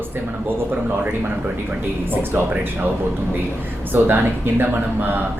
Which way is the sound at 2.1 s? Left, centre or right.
Right.